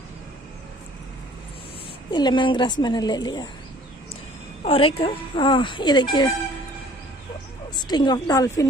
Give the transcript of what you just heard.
ये lemon grass मैंने ले लिया। और एक हाँ, ये देखिए sting of dolphin.